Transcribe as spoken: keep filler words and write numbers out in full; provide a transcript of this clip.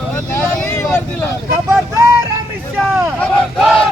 ఖబర్దార్ అమిత్ షా.